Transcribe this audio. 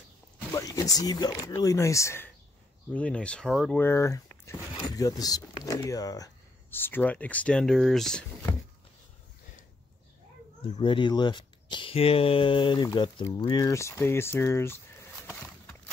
But you can see you've got really nice hardware. You've got the strut extenders, the ReadyLift kit, you've got the rear spacers.